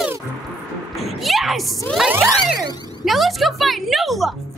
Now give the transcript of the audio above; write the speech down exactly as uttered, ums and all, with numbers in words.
Yes! I got her! Now let's go find Nola!